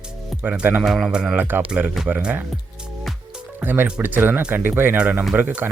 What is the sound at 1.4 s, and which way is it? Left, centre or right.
Speech, right.